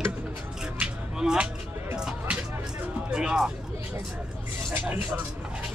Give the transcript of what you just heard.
போதுமா? ஓகேவா?